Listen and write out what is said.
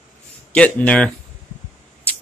Getting there.